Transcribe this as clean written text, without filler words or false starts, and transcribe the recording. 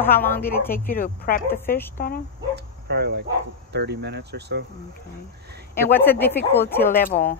How long did it take you to prep the fish, Donald? Probably like 30 minutes or so. Okay. And what's the difficulty level?